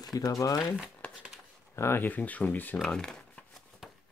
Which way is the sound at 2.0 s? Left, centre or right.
Left.